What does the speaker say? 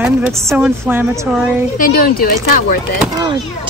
But it's so inflammatory. Then don't do it. It's not worth it. Oh.